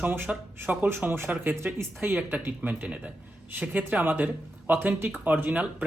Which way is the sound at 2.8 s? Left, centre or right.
Centre.